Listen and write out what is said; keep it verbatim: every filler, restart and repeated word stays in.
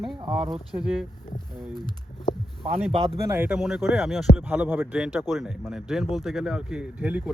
আর হচ্ছে যে এই পানি বাঁধবে না এটা মনে করে আমি আসলে ভালোভাবে ড্রেনটা করে নাই, মানে ড্রেন বলতে গেলে আর কি ঢেলি করে।